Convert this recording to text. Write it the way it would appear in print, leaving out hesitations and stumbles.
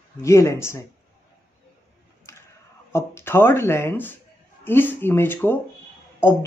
ये लेंस ने। अब थर्ड लेंस इस इमेज को।